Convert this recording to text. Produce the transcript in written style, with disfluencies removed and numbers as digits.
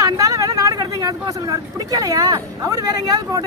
அந்த ஆளு வேணா நாடு கடத்தி எங்கேயாவது போக சொல்லுங்க. அவருக்கு பிடிக்கலையா அவர் வேற எங்கேயாவது போகட்டும்.